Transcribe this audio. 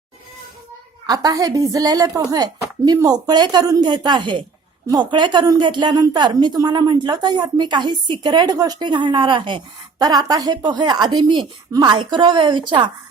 आता हे भिजलेले पोहे मी मोकळे करून घेत आहे. मोकळे करून घेतल्यानंतर मी तुम्हाला म्हटलं होतं यात मी काही सिक्रेट गोष्टी घालणार आहे. तर आता हे पोहे आधी मी मायक्रोवेव्हच्या